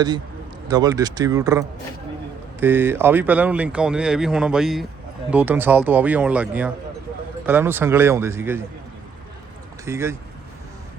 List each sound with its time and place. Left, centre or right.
0.7 s speech: centre
9.8 s speech: centre